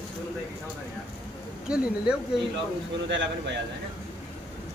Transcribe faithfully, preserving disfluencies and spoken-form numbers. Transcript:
सोनु दाइ रिसाउँछ नि यार। के लिने ल्याउ केही? सोनु दाइलाई पनि भइहाल्छ हैन।